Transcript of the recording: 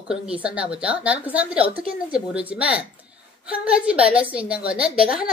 그런 게 있었나 보죠. 나는 그 사람들이 어떻게 했는지 모르지만 한 가지 말할 수 있는 거는 내가 하나.